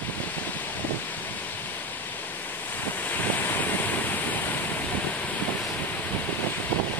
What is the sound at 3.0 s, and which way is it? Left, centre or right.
Waves, left.